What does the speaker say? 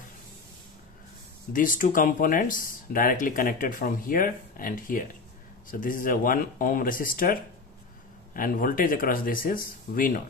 These two components directly connected from here and here. So this is a 1 ohm resistor and voltage across this is V0.